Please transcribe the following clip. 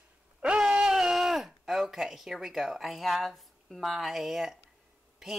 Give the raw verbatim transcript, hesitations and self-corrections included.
Ah! Okay, here we go. I have my